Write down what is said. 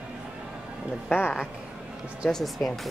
And the back is just as fancy.